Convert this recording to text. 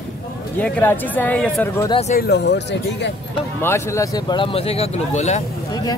ये कराची से है, ये सरगोधा से, लाहौर से, ठीक है। माशाल्लाह से बड़ा मज़े का गोला है, ठीक है।